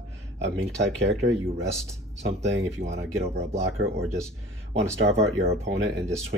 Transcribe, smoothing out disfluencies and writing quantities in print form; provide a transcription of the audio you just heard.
a Mink type character, you rest something if you want to get over a blocker or just want to starve out your opponent and just swing.